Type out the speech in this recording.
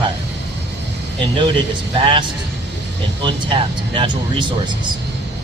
And noted its vast and untapped natural resources.